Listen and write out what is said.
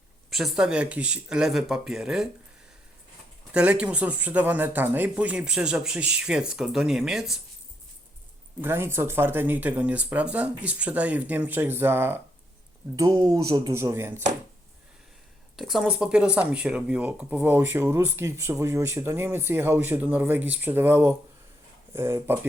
Przestawia jakieś lewe papiery. Te leki mu są sprzedawane taniej, później przejeżdża przez Świecko do Niemiec. Granice otwarte, nikt tego nie sprawdza i sprzedaje w Niemczech za dużo, dużo więcej. Tak samo z papierosami się robiło. Kupowało się u ruskich, przewoziło się do Niemiec, jechało się do Norwegii, sprzedawało papierosy.